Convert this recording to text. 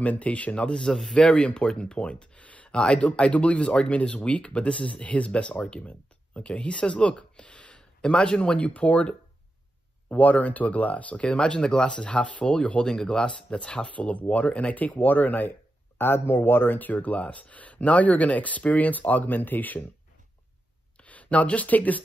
Augmentation. Now, this is a very important point. I do believe his argument is weak, but this is his best argument. Okay, he says, look, imagine when you poured water into a glass. Okay, imagine the glass is half full. You're holding a glass that's half full of water, and I take water and I add more water into your glass. Now you're going to experience augmentation. Now just take this